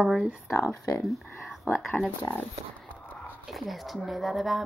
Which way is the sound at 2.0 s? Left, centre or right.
Left.